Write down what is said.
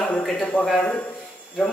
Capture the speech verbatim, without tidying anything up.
உங்களுக்கு கெட்டு போகாது. ரொம்ப.